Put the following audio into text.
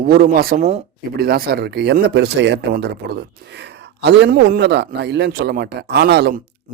ஒவ்வொரு மாதமும் இப்படி தான் சார் இருக்குது, என்ன பெருசாக ஏற்றம் வந்துட போகிறது? அது என்னமோ உண்மைதான், நான் இல்லைன்னு சொல்ல மாட்டேன். ஆனாலும்